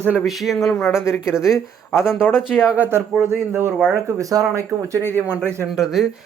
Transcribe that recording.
சில விஷயங்களும் நடந்திருக்கிறது. அதன் தொடர்ச்சியாக தற்பொழுது இந்த ஒரு வழக்கு விசாரணைக்கும் உச்சநீதிமன்றம் சென்றது.